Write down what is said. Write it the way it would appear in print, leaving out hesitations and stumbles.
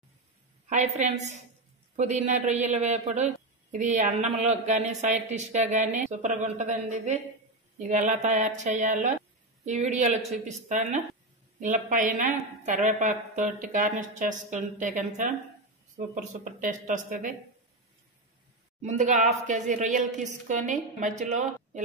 Hi friends, పుదీనా రొయ్యల వేపుడు. ఇది అన్నంలో కానీ సైడ్ డిష్గా కానీ సూపర్గా ఉంటుందండి. ఇది ఎలా తయారు చేయాలో ఈ వీడియోలో చూపిస్తాను. ఇలా పైన కరివేపాకుతోటి గార్నిష్ చేసుకుంటే కనుక super super taste వస్తుంది. ముందుగా హాఫ్ కేజీ రొయ్యలు తీసుకొని మధ్యలో.